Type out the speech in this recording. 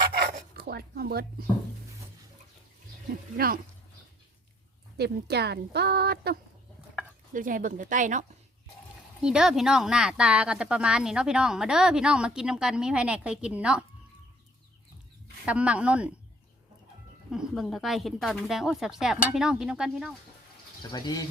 ขวดมาเบิด พี่น้อง เต็มจานป๊อดโต ดูจะให้เบิ่งใกล้ๆเนาะ นี่เด้อพี่น้อง หน้าตาก็จะประมาณนี้เนาะพี่น้อง มาเด้อพี่น้อง มากินนำกัน มีไผแหน่เคยกินเนาะ ตำหมากนุ่น เบิ่งใกล้ๆ เห็นตอนหมูแดง โอ้ แซ่บๆ มาพี่น้อง กินนำกันพี่น้อง สบายดี